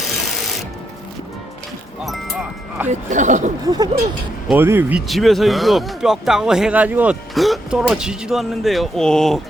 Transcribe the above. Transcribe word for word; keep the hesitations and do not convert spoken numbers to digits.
어디 윗집에서 이거 뼈 따고 해가지고 떨어지지도 않는데요. 오.